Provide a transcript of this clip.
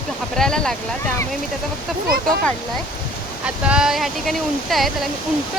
घाबरायला लागला, त्यामुळे मी त्याचा फक्त फोटो काढला आहे. आता ह्या ठिकाणी उंट आहे, त्याला मी उंट.